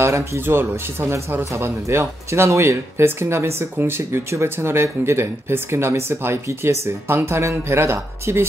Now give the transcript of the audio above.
가을한 비주얼로 시선을 사로잡았는데요. 지난 5일 배스킨라빈스 공식 유튜브 채널에 공개된 배스킨라빈스 by BTS 방탄은 베라다 TV.